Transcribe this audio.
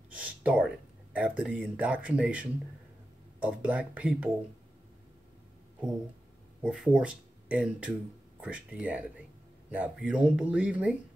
started after the indoctrination of black people who were forced into Christianity. Now, if you don't believe me,